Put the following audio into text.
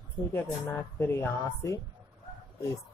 ठीक है, करना है। फिर यहाँ से इस।